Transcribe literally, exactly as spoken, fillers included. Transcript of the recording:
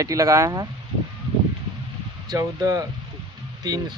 लगाए हैं? चौदह तीन।